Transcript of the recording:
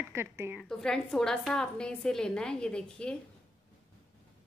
करते हैं। तो फ्रेंड्स थोड़ा सा आपने इसे लेना है, ये देखिए।